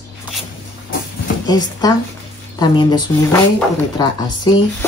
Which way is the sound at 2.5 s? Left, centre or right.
Centre.